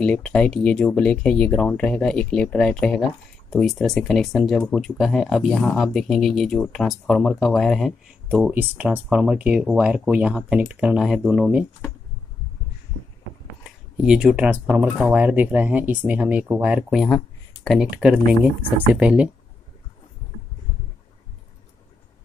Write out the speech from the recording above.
Left right, ये जो black है ये ग्राउंड रहेगा, एक लेफ्ट राइट रहेगा। तो इस तरह से कनेक्शन जब हो चुका है, अब यहाँ आप देखेंगे ये जो ट्रांसफार्मर का वायर है, तो इस ट्रांसफार्मर के वायर को यहाँ कनेक्ट करना है दोनों में। ये जो ट्रांसफार्मर का वायर देख रहे हैं, इसमें हम एक वायर को यहाँ कनेक्ट कर देंगे सबसे पहले।